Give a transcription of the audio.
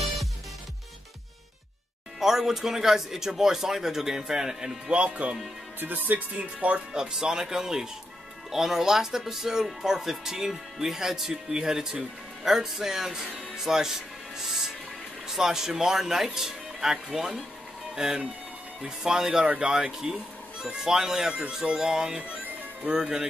Alright, what's going on, guys? It's your boy Sonic the Hedgehog Game Fan, and welcome to the 16th part of Sonic Unleashed. On our last episode, part 15, we headed to Arid Sands slash Shamar Night, Act 1, and we finally got our Gaia Key. So finally, after so long, we're gonna